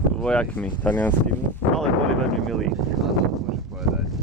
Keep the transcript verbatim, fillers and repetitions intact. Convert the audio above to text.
Vojakmi talianskými, ale boli veľmi milí. Áno, môžem povedať.